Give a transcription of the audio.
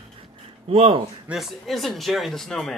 Whoa, this isn't Jerry the Snowman.